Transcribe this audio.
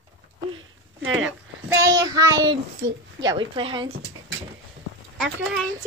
No. Play hide and seek. Yeah, we play hide and seek. After hide and seek.